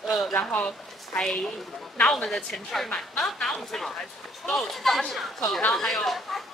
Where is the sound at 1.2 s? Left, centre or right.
Centre.